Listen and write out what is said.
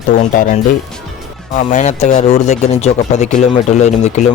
ఉంటారండి. మా మేనత్త గారి ఊరి దగ్గర నుంచి ఒక 10 కిలోమీటర్లు 8 కిలోమీటర్లు.